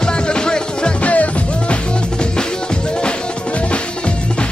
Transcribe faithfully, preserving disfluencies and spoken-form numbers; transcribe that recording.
Bag of tricks, check this.